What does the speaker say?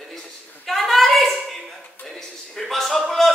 Δεν είσαι εσύ. Κανάρης! Είμαι. Δεν είσαι εσύ. Πυρπασόπουλος!